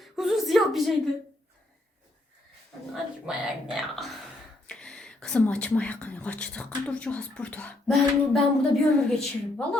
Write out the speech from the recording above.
Uzun siyah bir şeydi. Anne açma ya. Kızım açma yakın. Kaç dakika duracağız burada? Ben burada bir ömür geçiririm. Vallahi.